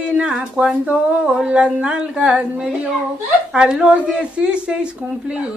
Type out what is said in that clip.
Cuando las nalgas me dio, a los 16 cumplí.